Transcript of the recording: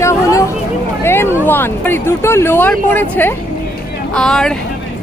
এটা হলো M1, দুটো লোয়ার পড়েছে আর।